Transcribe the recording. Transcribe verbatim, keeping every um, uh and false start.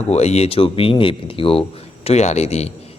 ကိုအရည်ချိုပြီးနေပြီသည်ကိုတွေ့ရလေသည်။